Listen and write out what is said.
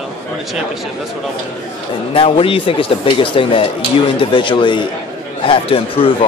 Win the championship. That's what I want to do. And now, what do you think is the biggest thing that you individually have to improve